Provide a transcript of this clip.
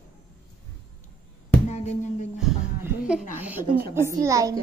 Ginaganyan-ganyan pa nga doon. Inaano pa daw sa balikat. Slime.